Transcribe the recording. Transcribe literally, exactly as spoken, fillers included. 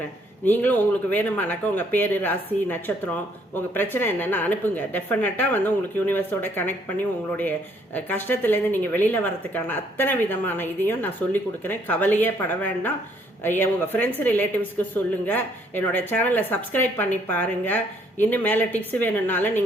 நீங்களும் உங்களுக்கு வேணுமானாக்கா உங்கள் பேர், ராசி, நட்சத்திரம், உங்கள் பிரச்சனை என்னென்னு அனுப்புங்க. டெஃபினட்டாக வந்து உங்களுக்கு யூனிவர்ஸோட கனெக்ட் பண்ணி உங்களுடைய அஹ், கஷ்டத்துலேருந்து நீங்கள் வெளியில் வரதுக்கான அத்தனை விதமான இதையும் நான் சொல்லி கொடுக்குறேன். கவலையே பட வேண்டாம். அஹ் உங்கள் ஃப்ரெண்ட்ஸ், ரிலேட்டிவ்ஸ்க்கு சொல்லுங்கள். என்னோட சேனலை சப்ஸ்கிரைப் பண்ணி பாருங்கள். இன்னும் மேலே டிப்ஸ் வேணும்னாலும் நீங்கள்.